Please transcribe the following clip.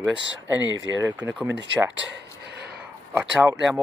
Any of you who are going to come in the chat, I totally am.